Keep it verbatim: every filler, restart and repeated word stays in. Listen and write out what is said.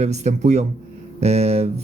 Występują.